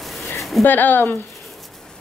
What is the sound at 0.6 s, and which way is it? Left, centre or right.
Speech, left.